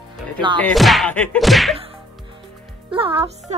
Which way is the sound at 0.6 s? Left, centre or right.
Centre.